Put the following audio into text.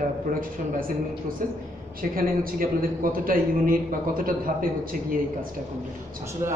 Production বা assembling process, সেখানে হচ্ছে কি আপনাদের কতটা ইউনিট বা কতটা ধাপে হচ্ছে গিয়ে এই কাজটা কমপ্লিট হচ্ছে? আসলে।